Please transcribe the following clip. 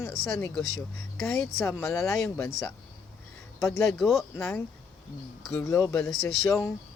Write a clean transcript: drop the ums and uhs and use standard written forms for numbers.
Sa negosyo kahit sa malalayong bansa. Paglago ng globalisasyong.